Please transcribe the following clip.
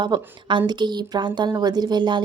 అందుకే ఈ ప్రాంతాలను వదిలి వెళ్ళాలి.